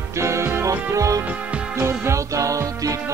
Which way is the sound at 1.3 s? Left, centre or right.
Centre.